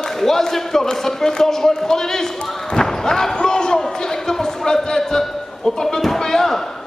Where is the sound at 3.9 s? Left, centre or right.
Centre.